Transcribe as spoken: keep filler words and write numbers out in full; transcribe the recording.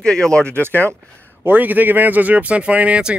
Get you a larger discount. Or you can take advantage of zero percent financing.